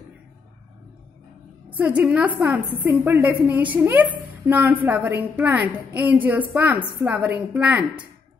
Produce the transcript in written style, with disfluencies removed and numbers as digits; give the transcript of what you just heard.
So gymnosperms, simple definition is non-flowering plant. Angiosperms, flowering plant.